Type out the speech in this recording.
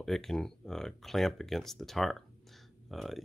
It can clamp against the tire.